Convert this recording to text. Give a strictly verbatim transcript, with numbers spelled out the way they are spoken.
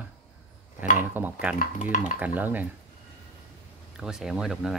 Ở đây nó có một cành với một cành lớn này nè. Có cái sẹo mới đục nữa.